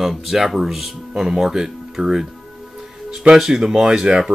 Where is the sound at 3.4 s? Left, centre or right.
Centre.